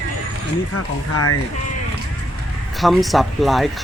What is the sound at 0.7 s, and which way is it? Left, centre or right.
Speech, left.